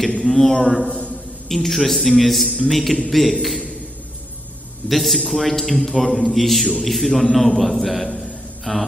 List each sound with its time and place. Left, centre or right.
0.2 s a man's voice: centre
0.8 s a man's voice: left
1.5 s a man's voice: centre
4.8 s a man's voice: centre